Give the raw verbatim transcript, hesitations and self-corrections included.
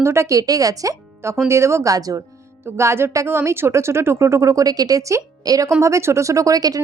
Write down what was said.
গন্ধটা কেটে গেছে তখন দিয়ে দেবো গাজর। তো গাজরটাকেও আমি ছোট ছোট টুকরো টুকরো করে কেটেছি। এরকমভাবে ছোট ছোট করে কেটে।